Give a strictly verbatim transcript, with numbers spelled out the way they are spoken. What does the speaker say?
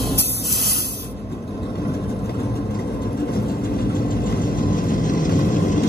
(no speech)